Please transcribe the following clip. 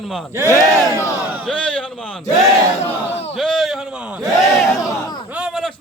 Hanuman. Jai Hanuman. Jai Hanuman. Jai Hanuman. Rama.